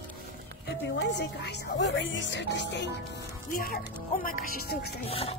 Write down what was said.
Happy Wednesday, guys. Are we ready to start this day? We are. Oh my gosh, it's so exciting.